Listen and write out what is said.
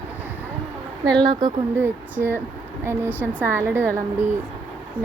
വെള്ളമൊക്കെ കൊണ്ടുവച്ച് അതിനുശേഷം സാലഡ് വിളമ്പി. പിന്നെ.